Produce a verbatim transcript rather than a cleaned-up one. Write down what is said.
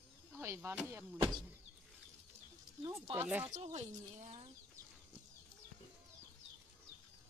Hoi va li mun chu. No pa sa chu hoi ni.